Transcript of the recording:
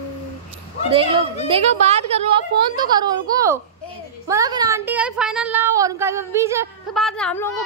देख लो, देख लो, बात कर लो, आप फोन तो करो उनको। मतलब फिर आंटी का फाइनल लाओ और उनका बीच फिर बाद में हम लोगों को।